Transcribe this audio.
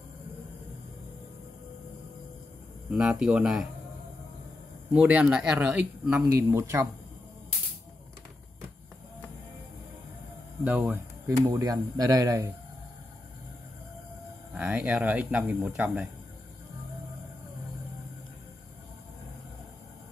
Nationa. Model là RX 5100. Đâu rồi? Cái model đây đây đây. Đấy, RX 5100 đây.